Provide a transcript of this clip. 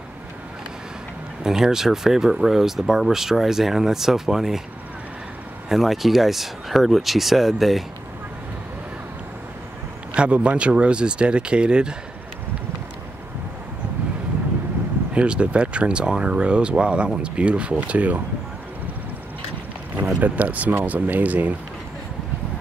And here's her favorite rose, the Barbra Streisand. That's so funny. And like you guys heard what she said, they have a bunch of roses dedicated. Here's the Veterans Honor Rose. Wow, that one's beautiful too. And I bet that smells amazing.